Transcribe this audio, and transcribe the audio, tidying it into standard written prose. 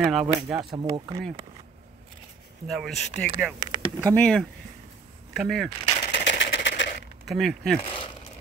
And I went and got some more. Come here. That was stick that. Come here. Come here. Come here. Here.